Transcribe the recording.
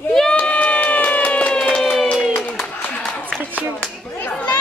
Yay! Let's get your...